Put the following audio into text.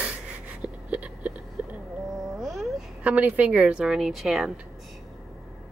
How many fingers are in each hand?